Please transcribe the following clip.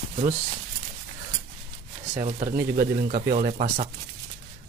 Terus shelter ini juga dilengkapi oleh pasak.